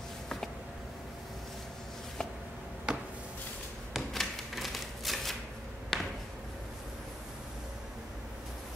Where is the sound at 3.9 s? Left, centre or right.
Centre.